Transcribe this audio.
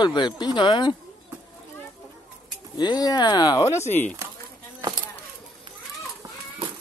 El pepino, ¿eh? Yeah, ahora sí.